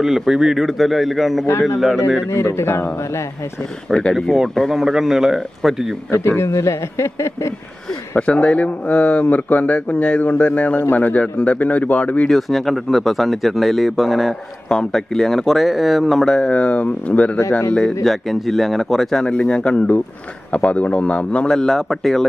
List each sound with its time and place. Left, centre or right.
0.3 s speech: centre
2.3 s a man's voice: left
4.1 s a man's voice: centre
6.1 s a man's voice: left
6.5 s speech: left
8.2 s a man's voice: left
12.3 s speech: centre
16.3 s speech: centre
17.5 s a man's voice: left
18.0 s speech: centre
19.2 s a man's voice: centre
21.5 s speech: centre